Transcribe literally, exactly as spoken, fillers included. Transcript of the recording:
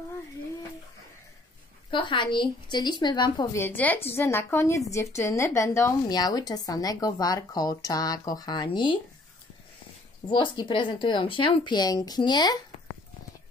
Kochani, chcieliśmy Wam powiedzieć, że na koniec dziewczyny będą miały czesanego warkocza, kochani. Włoski prezentują się pięknie.